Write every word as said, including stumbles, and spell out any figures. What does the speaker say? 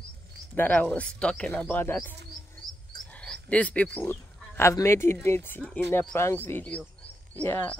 That I was talking about, that these people have made it dirty in a prank video. Yeah.